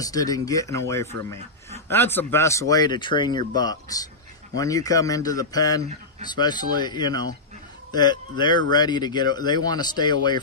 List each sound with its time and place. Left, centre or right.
0.0 s speech: centre